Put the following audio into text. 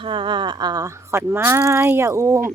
ค่ะขอนไม้ยาอุ้ม